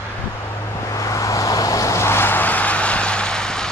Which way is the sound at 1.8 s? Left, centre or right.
Left.